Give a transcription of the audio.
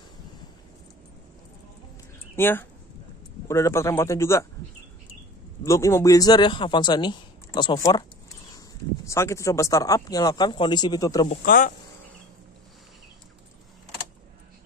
Ini ya, udah dapat remote-nya juga. Belum immobilizer ya Avanza ini, last over. Saat kita coba start up, nyalakan, kondisi pintu terbuka.